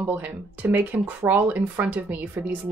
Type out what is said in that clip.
Humble him, to make him crawl in front of me for these